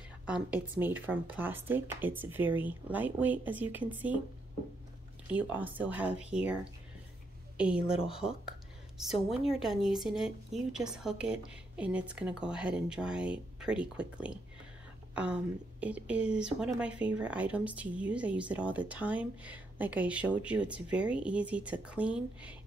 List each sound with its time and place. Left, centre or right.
0.3 s speech: centre
5.3 s speech: centre
7.5 s speech: centre
7.8 s speech: left
9.5 s speech: centre
15.8 s speech: centre